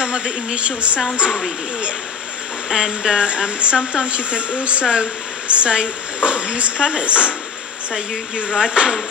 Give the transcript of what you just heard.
Some of the initial sounds already. Yeah. And sometimes you can also say use colors. So you write your